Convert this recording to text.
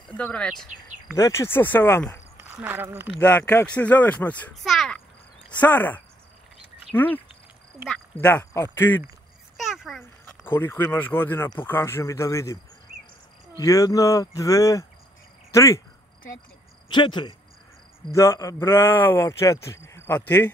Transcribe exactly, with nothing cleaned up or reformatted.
Dobro veče. Dečica sa vama. Naravno. Da, kako se zoveš, maco? Sara. Sara. Hm? Da. Da, a ti? Stefan. Koliko imaš godina, pokaži mi da vidim. Jedna, dve, tri. Četiri. Četiri. Da, bravo, četiri. A ti?